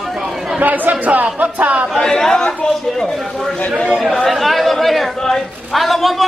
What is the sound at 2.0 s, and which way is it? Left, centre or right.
Speech, centre.